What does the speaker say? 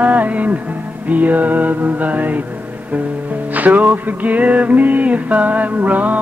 The other light. So forgive me if I'm wrong.